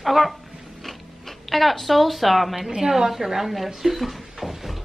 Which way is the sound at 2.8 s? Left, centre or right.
Centre.